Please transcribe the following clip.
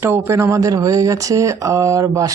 Open আমাদের হয়ে গেছে। আর বাস।